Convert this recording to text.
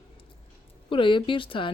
Buraya bir tane.